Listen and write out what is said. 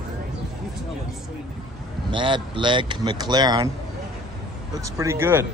Matte black McLaren. Looks pretty good.